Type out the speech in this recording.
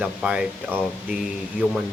The part of the human.